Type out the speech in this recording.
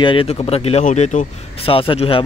जाए तो कपड़ा गीला हो जाए तो साथ साथ जो है।